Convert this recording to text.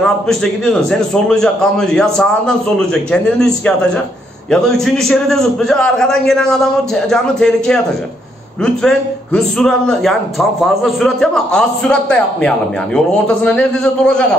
60'ta gidiyorsun, seni sollayacak kamyoncu, ya sağından sollayacak, kendini riske atacak ya da üçüncü şeride zıplayacak, arkadan gelen adamı canını tehlikeye atacak. Lütfen hız süratli, yani tam fazla sürat yapma, az sürat da yapmayalım yani. Yolun ortasına neredeyse duracak.